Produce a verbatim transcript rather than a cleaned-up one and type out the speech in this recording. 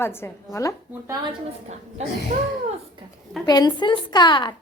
আছে বলো। মোটা আছে না, স্কার্টটা তো। Pencil skirt.